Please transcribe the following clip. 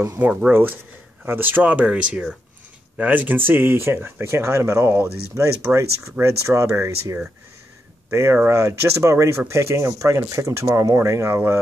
More growth are the strawberries here. Now, as you can see, they can't hide them at all. These nice bright red strawberries here. They are just about ready for picking. I'm probably going to pick them tomorrow morning. I'll